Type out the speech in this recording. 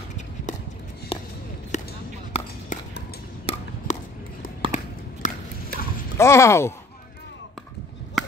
Oh!